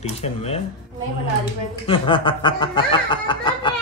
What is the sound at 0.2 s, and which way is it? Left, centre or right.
Speech, centre.